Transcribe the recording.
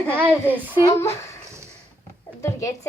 Neredesin? Ama dur.